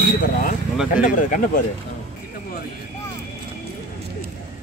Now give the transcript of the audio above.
நல்லா தெரியுது. கண்ணை பாரு.